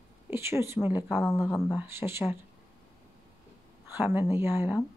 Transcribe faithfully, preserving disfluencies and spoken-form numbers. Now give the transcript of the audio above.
iki üç milli qalınlığında şəkər xəmirini yayıram.